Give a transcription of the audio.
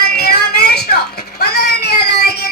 ಮೇಷ್ಟ್ರು. ಮೊದಲನೆಯದಾಗಿ.